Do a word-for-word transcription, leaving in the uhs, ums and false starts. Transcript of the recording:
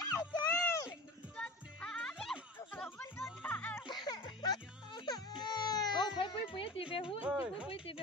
Ô, khoi pui pui ti ve hun, ti pui pui ti ve.